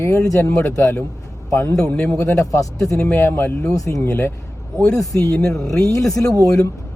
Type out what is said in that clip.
7 ജന്മെടുത്താലും പണ്ട് ഉണ്ണിമുകുന്ദന്റെ ഫസ്റ്റ് സിനിമയായ മല്ലു സിംഗിലെ ഒരു സീന് റീൽസിൽ പോലും